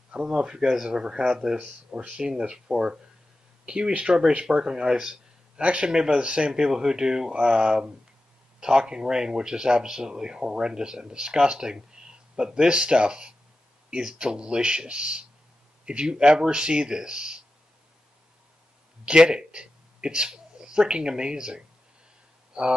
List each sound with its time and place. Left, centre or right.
0.4 s speech: right
6.6 s speech: centre
19.0 s speech: right